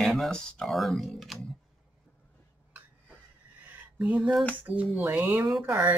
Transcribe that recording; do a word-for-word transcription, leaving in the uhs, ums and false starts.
Anna Starmie. Me and those lame cards.